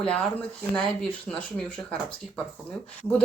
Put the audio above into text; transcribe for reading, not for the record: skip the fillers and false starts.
Популярних і найбільш нашумівших арабських парфумів. Буде.